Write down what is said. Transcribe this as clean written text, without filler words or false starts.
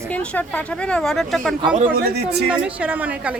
Screenshot পাঠাবেন আর অর্ডারটা confirm আবারও বলে করবেন। কম দিচ্ছি। দামে সেরা মানের কালেকশন।